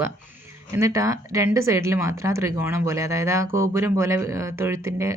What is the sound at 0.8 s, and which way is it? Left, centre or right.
Speech, centre.